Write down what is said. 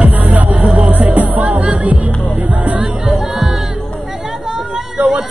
And I know who gon' take it far with me. They right here. Go 1,